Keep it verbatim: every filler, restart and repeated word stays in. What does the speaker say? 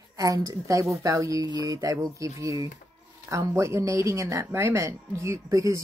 And they will value you. They will give you um, what you're needing in that moment. You, because